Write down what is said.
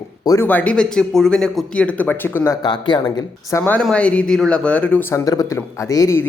ഒരു വടി വെച്ച് പുഴുവിനെ കുത്തിയെടുത്ത് ഭക്ഷിക്കുന്ന കാക്കയാണെങ്കിൽ സമാനമായ രീതിയിലുള്ള വേറൊരു സന്ദർഭത്തിലും അതേ രീതിയിൽ.